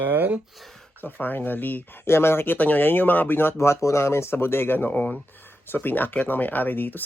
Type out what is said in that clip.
Yan. So finally, yan, makikita nyo, yan yung mga binuhat-buhat po namin sa bodega noon. So pinaakyat ng may-ari dito.